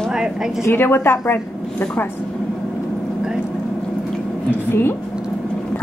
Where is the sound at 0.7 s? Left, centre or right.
Left.